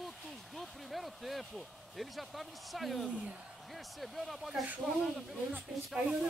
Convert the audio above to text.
Minutos do primeiro tempo. Ele já estava ensaiando. Recebeu na bola Cachorro, um dos principais.